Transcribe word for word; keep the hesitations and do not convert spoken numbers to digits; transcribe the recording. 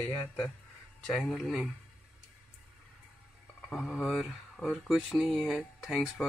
आता channel name. और और कुछ नहीं है। Thanks for.